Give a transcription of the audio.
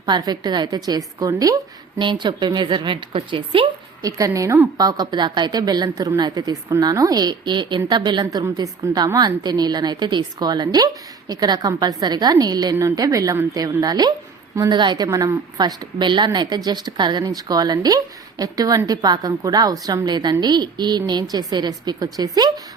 పర్ఫెక్ట్గా అయితే చేసుకోండి. నేను చెప్పే మెజర్మెంట్కి వచ్చేసి ఇక్కడ నేను 3/4 కప్పు దాకా అయితే బెల్లం తురుమును అయితే తీసుకున్నాను. ఎంత బెల్లం తురుము తీసుకుంటామో అంతే నీళ్ళని అయితే తీసుకోవాలండి. ఇక్కడ కంపల్సరీగా నీళ్ళు ఎన్ని ఉంటే బెల్లం అంతే ఉండాలి. ముందుగా అయితే మనం ఫస్ట్ బెల్లాన్ని అయితే జస్ట్ కరగనించుకోవాలండి. ఎటువంటి పాకం కూడా అవసరం లేదండి. ఈ నేను చేసే రెసిపీకి వచ్చేసి.